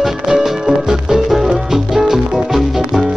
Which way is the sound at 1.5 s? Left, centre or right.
Centre.